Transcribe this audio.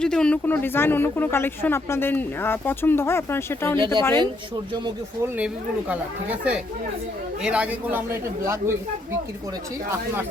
যদি অন্য কোনো ডিজাইন, অন্য কোনো কালেকশন আপনাদের পছন্দ হয়, আপনারা সেটাও নিতে পারেন। সূর্যমুখী ফুল, navy blue colour, ঠিক আছে? এর আগে গুলো আমরা এটা ব্ল্যাক বিক্রি করেছি, এখন।